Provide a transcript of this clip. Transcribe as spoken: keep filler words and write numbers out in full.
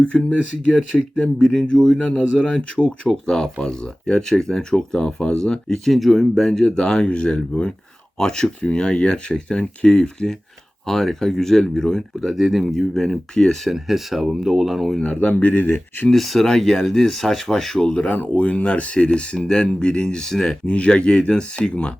Bükülmesi gerçekten birinci oyuna nazaran çok çok daha fazla. Gerçekten çok daha fazla. İkinci oyun bence daha güzel bir oyun. Açık dünya, gerçekten keyifli, harika, güzel bir oyun. Bu da dediğim gibi benim P S N hesabımda olan oyunlardan biriydi. Şimdi sıra geldi saç baş yolduran oyunlar serisinden birincisine, Ninja Gaiden Sigma.